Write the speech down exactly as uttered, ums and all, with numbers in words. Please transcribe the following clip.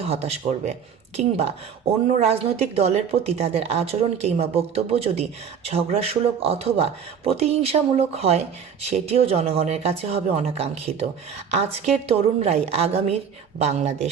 হতাশ করবে। কিংবা অন্য রাজনৈতিক দলের প্রতি তাদের আচরণ কিংবা বক্তব্য যদি ঝগড়াসুলভ অথবা প্রতিহিংসামূলক হয়, সেটিও জনগণের কাছে হবে অনাকাঙ্ক্ষিত। আজকের তরুণরাই আগামীর বাংলাদেশ।